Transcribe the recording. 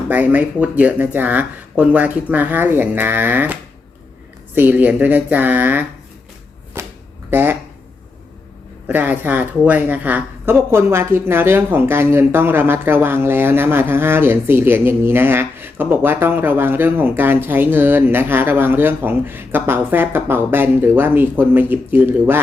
ใบไม่พูดเยอะนะจ๊ะ คนวันอาทิตย์มา5เหรียญนะ4เหรียญด้วยนะจ๊ะ และ ราชาถ้วยนะคะเขาบอกคนวันอาทิตย์นะเรื่องของการเงินต้องระมัดระวังแล้วนะมาทั้ง5เหรียญ4เหรียญอย่างนี้นะคะเขาบอกว่าต้องระวังเรื่องของการใช้เงินนะคะ ระวังเรื่องของกระเป๋าแฟบกระเป๋าแบนหรือว่ามีคนมาหยิบยืมหรือว่า